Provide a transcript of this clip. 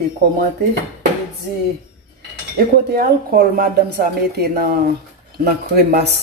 Te kòmante, li di, e kote alkòl madanm sa mete nan kremas.